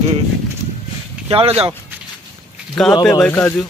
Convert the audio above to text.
क्या जाओ, कहाँ पे भाई काजू?